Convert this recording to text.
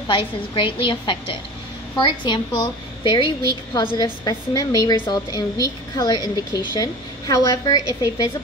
Device is greatly affected. For example, very weak positive specimen may result in weak color indication. However, if a visible